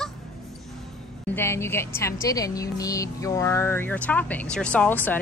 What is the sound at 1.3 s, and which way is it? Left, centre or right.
Speech, centre.